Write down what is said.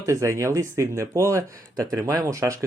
Зайняли сильне поле та тримаємо шашки.